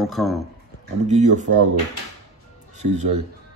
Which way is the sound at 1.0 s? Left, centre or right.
Right.